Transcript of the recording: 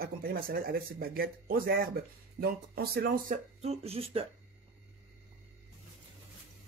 Accompagner ma salade avec cette baguette aux herbes. Donc, on se lance tout juste.